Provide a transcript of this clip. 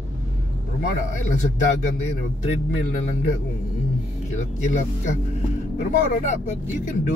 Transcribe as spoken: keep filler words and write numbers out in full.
Pero mao na ay lang sagdagan din, mag treadmill na lang diha kung kilat-kilat ka. Pero mao na, but you can do.